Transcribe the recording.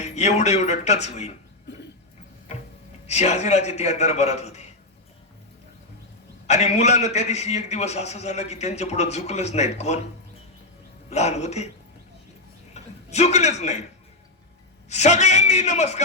एवढं एवढं टच होईल. शहाजीराजे त्या दरबारात होते आणि मुलानं त्या दिवशी एक दिवस असं झालं की त्यांच्या पुढे झुकलंच नाहीत. कोण लहान होते, झुकलेच नाहीत. सगळ्यांनी नमस्कार.